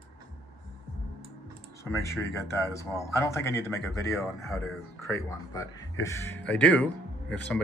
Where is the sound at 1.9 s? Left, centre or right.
Centre.